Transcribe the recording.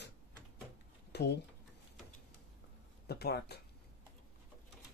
Pull the part.